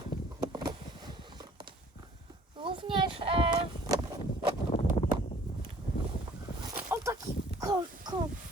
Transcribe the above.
Również o taki.